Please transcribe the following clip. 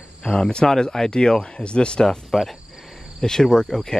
It's not as ideal as this stuff, but it should work okay.